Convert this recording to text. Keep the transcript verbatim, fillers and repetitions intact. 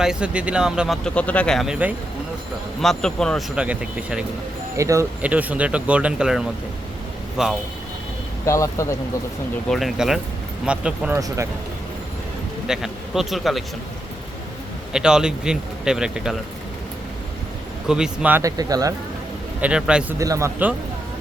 প্রাইসও দিয়ে দিলাম আমরা মাত্র কত টাকায় আমির ভাই? মাত্র পনেরোশো টাকায় থাকবে শাড়িগুলো। এটাও এটাও সুন্দর, এটা গোল্ডেন কালারের মধ্যে। ওয়াও, কালারটা দেখেন কত সুন্দর, গোল্ডেন কালার, মাত্র পনেরোশো টাকা। দেখেন প্রচুর কালেকশন। এটা অলিভ গ্রিন টাইপের একটা কালার, খুবই স্মার্ট একটা কালার। এটার প্রাইসও দিলাম মাত্র।